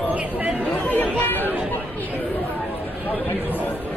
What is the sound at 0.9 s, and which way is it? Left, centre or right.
Chatter, left.